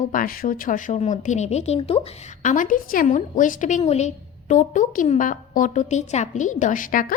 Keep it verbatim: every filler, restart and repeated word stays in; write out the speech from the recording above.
পাঁচশো ছশোর মধ্যে নেবে, কিন্তু আমাদের যেমন ওয়েস্ট বেঙ্গলে টোটো কিংবা অটোতে চাপলেই দশ টাকা।